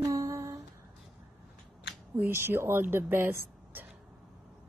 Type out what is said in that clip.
Wish you all the best.